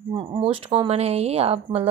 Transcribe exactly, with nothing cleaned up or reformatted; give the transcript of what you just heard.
Most common है ये, आप मतलब।